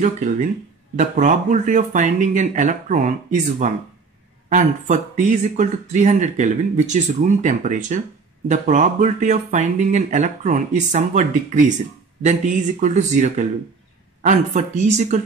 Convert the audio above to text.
Kelvin, the probability of finding an electron is 1. And for T is equal to 300 Kelvin, which is room temperature, the probability of finding an electron is somewhat decreased than T is equal to 0 Kelvin. And for T is equal to